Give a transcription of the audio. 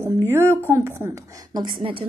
Mieux comprendre. Donc maintenant.